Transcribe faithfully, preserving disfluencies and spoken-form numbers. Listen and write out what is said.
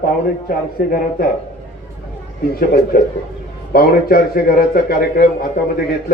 पावणे चारशे घराचा, तीनशे पंच्याहत्तर, पावणे चारशे घराचा कार्यक्रम हातामध्ये घेतला.